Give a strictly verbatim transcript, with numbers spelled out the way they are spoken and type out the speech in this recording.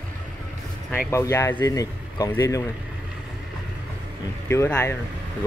Hai bao da zin này còn zin luôn nè. Ừ, chưa thay luôn nè.